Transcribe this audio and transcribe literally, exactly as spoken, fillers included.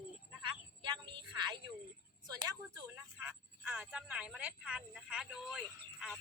นะคะ ยังมีขายอยู่ ส่วนหญ้าคูจูนะคะอ่าจำหน่ายเมล็ดพันธุ์นะคะ โดยอ่า